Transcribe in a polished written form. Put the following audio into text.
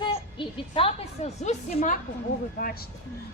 І вітатися з усіма, кого ви бачите.